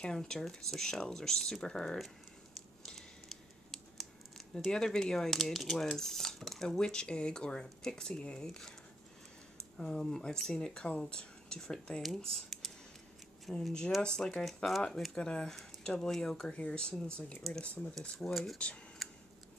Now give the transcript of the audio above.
Counter because their shells are super hard. Now the other video I did was a witch egg or a pixie egg. I've seen it called different things. And just like I thought, we've got a double yolker here as soon as I get rid of some of this white.